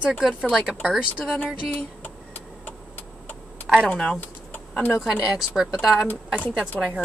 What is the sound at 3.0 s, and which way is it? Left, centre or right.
Vehicle, left.